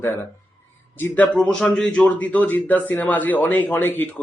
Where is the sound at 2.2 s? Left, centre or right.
Left.